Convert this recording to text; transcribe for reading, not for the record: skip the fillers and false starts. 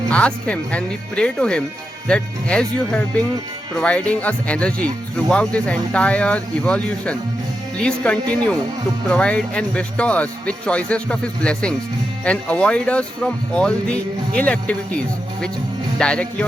Ask him and we pray to him that as you have been providing us energy throughout this entire evolution, please continue to provide and bestow us with choicest of his blessings and avoid us from all the ill activities which directly or